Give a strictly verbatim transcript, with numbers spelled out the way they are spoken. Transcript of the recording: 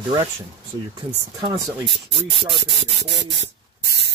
Direction. So you're constantly resharpening your blades.